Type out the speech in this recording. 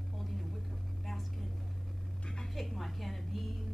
holding a wicker basket. I pick my can of beans.